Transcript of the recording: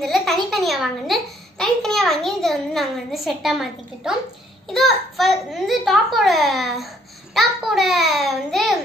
இதில் தனித்தனியாக வாங்கினது, தனித்தனியாக வாங்கி இதை வந்து நாங்கள் வந்து செட்டாக மாற்றிக்கிட்டோம். இது வந்து டாப்போட வந்து.